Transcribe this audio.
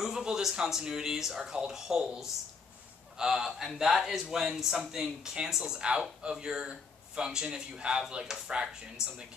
Movable discontinuities are called holes, and that is when something cancels out of your function. If you have like a fraction, something